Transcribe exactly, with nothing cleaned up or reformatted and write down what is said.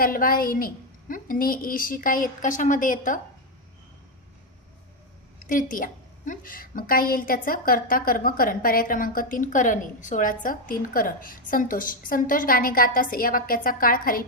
तलवारीने, हं? ने ईशी काय येत, कशामध्ये येतं? तृतीया. हं? मग काय येईल त्याचं? कर्ता, कर्म, करण. पर्याय क्रमांक तीन करण येईल. सोळाचं तीन करण. संतोष संतोष गाणे गात असे या वाक्याचा काळ खालील.